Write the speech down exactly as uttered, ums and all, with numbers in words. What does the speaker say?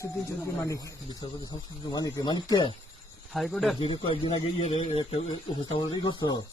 মানিক। বিচারপতি শামসুদ্দিন মানিক, মানিককে হাইকোর্টের। যিনি কয়েকদিন আগে ইয়ে একটা উপস্থাপনা ই করছো।